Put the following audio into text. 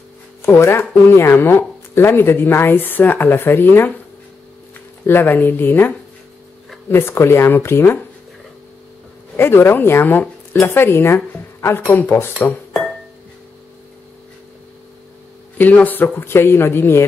Ora uniamo l'amido di mais alla farina, la vanillina, mescoliamo prima ed ora uniamo la farina al composto. Il nostro cucchiaino di miele.